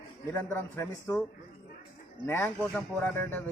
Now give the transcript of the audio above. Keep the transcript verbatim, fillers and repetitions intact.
నిరంతరం శ్రమిస్తూ న్యాయం కోసం పోరాడే.